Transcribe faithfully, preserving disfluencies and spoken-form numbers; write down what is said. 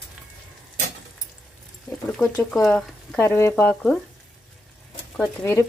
ఇప్పుడు కొంచెం కరివేపాకు, కొత్తిమీర.